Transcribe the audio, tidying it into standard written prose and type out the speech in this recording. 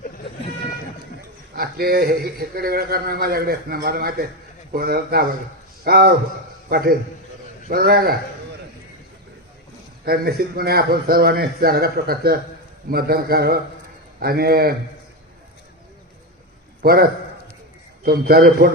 असले हे इकडे वेळ करणार माझ्याकडे येत नाही, मला माहिती आहे कोणाला दाबायचं का हो, पाटील, बरोबर आहे का? तर निश्चितपणे आपण सर्वांनी चांगल्या प्रकारचं मतदान करावं आणि परत तुमचा रिपोर्ट.